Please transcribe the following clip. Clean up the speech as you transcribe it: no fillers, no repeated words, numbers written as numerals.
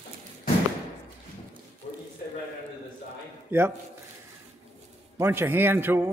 Where you said right under the sign? Yep. Bunch of hand tools.